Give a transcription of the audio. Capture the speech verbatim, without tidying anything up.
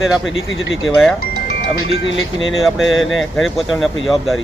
આપણી દીકરી જેટલી કહેવાય, આપણી દીકરી લેખીને એને આપણે એને ઘરે પહોંચાડવાની આપણી જવાબદારી.